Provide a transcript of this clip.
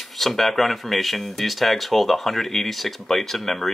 Some background information, these tags hold 186 bytes of memory.